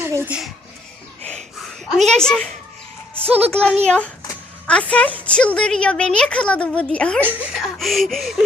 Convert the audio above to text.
Neredeydi? Miraç soluklanıyor. Asel çıldırıyor, beni yakaladı bu diyor.